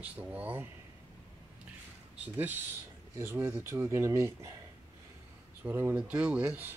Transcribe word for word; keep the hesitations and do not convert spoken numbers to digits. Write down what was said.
The wall. So this is where the two are gonna meet. So what I'm gonna do is